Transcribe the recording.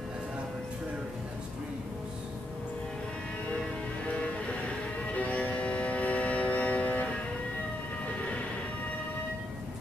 As arbitrary as dreams.